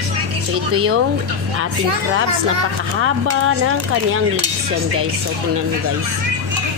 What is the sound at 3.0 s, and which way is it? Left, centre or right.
Speech, right.